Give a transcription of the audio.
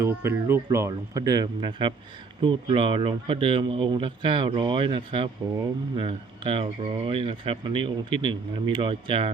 ดูเป็นรูปหล่อหลวงพ่อเดิมนะครับ รูปหล่อหลวงพ่อเดิมองค์ละ900นะครับผมนะ900นะครับอันนี้องค์ที่หนึ่งนะมีรอยจาร